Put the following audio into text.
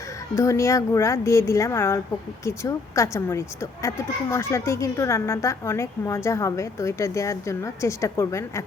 ধনিয়া গুঁড়া দিয়ে দিলাম আর অল্প কিছু কাঁচামরিচ। তো এতটুকু মশলাতেই কিন্তু রান্নাটা অনেক মজা হবে, তো এটা দেওয়ার জন্য চেষ্টা করবেন।